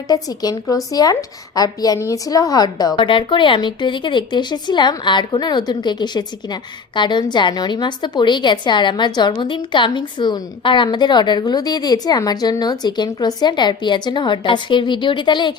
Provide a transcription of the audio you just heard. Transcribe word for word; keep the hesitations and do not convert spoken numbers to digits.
একটা চিকেন ক্রোসিয়ান্ট আর পিয়া নিয়েছিল hot dog. Order করে আমি একটু এদিকে দেখতে এসেছিলাম আর কোনো নতুন কেক এসেছে কিনা, কারণ জানুয়ারি মাস তো পড়েই গেছে আর আমার জন্মদিন কামিং সুন। আর আমাদের অর্ডারগুলো দিয়ে দিয়েছে, আমার জন্য চিকেন ক্রোসিয়ান্ট আর পিয়ার জন্য হটডগ। আজকের ভিডিওটি তাহলে।